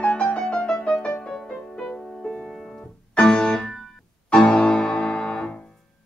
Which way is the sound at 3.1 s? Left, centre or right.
Centre.